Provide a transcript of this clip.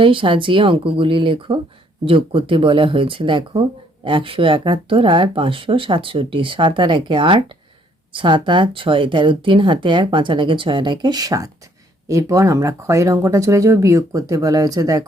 সাজিয়ে অঙ্কগুলি লেখো, যোগ করতে বলা হয়েছে। দেখো 171 আর 567, 7 আর 1 8, 7 আর 6 13, 3 হাতে 1, 5 আর 1 6 আর 1 7। এরপর আমরা ক্ষয়ের অঙ্কটা চলে যাবো, বিয়োগ করতে বলা হয়েছে। দেখো।